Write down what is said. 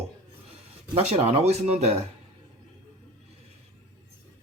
낚시를 안 하고 있었는데.